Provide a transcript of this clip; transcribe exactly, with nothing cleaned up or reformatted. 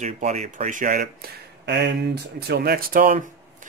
Do bloody appreciate it. And until next time,